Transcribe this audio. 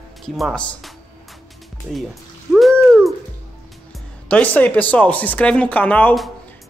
Que massa. Aí, ó. Então é isso aí, pessoal. Se inscreve no canal.